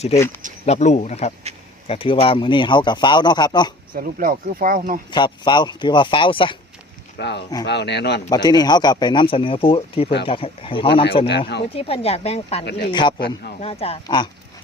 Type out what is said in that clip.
สิได้รับรู้นะครับก็ถือว่ามื้อนี้เฮากับฟ้าวเนาะครับเนาะ สรุปแล้วคือฟ้าวเนาะ ครับฟ้าวถือว่าฟ้าวซะ เฝ้าเฝ้าแน่นอน บัดที่นี้เฮาก็ไปนำเสนอผู้ที่เพิ่นอยากให้เฮานำเสนอ ผู้ที่เพิ่นอยากแบ่งปันอีหลี ครับผม เนาะจ้ะ อ่ะ